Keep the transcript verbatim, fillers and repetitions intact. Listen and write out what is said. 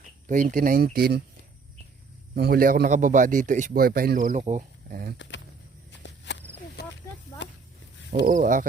twenty nineteen. Nung huli ako nakababa dito is buhay pa yung lolo ko. Ayan. Bakit ba? Oo,